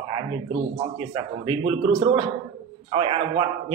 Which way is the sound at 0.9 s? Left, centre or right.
Centre.